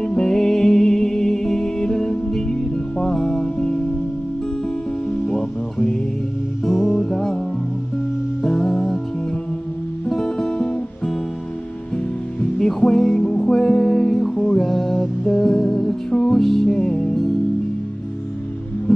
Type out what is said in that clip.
没了你的画面，我们回不到那天。你会不会忽然的出现？